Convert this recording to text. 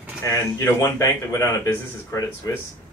And, you know, one bank that went out of business is Credit Suisse.